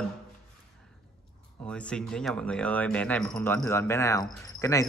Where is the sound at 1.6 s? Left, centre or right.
Centre.